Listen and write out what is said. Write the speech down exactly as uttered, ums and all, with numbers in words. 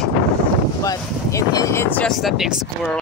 But it, it, it's just a big squirrel.